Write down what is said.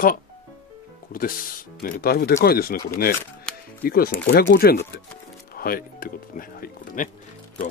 これです。ね、だいぶでかいですね、これね。いくらですか？ 550円だって。はい。ということでね。はい、これね。